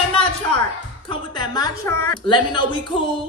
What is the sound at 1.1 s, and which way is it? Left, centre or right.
A woman's voice, centre.